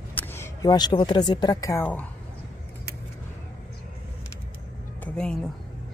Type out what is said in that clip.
Eu acho que eu vou trazer pra cá, ó. Tá vendo?